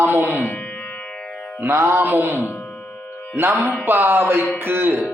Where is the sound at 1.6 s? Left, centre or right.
Right.